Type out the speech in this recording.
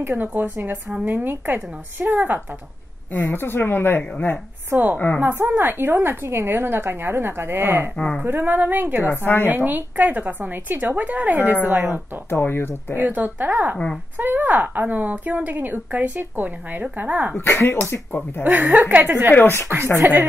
許の更新が3年に1回というのを知らなかったと。うん、もちろんそれ問題やけどね。そう。まあそんないろんな期限が世の中にある中で、まあ、車の免許が3年に1回とかそんないちいち覚えてられへんですわよ、と。と言うとって。言うとったら、それは、基本的にうっかり執行に入るから、うっかりおしっこみたいな。うっかりうっかりおしっこしたみたいな。